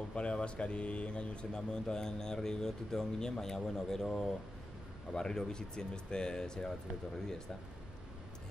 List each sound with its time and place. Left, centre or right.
0.1 s speech: left